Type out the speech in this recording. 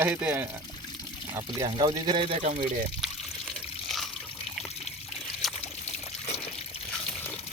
आहे ते आपली अंगावर देते राहते का मेड्या.